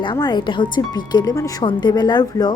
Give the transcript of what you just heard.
আর এটা হচ্ছে বিকেলে, মানে সন্ধেবেলার ভ্লগ।